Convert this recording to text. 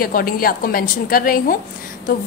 Accordingly आपको mention कर रही हूँ। तो।